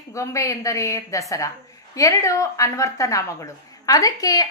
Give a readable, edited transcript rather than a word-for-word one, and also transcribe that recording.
ಗೊಂಬೆ ಎಂದರೆ ದಸರಾ. ಎರಡು ಅನ್ವರ್ಥ ನಾಮಗಳು. ಅದಕ್ಕೆ.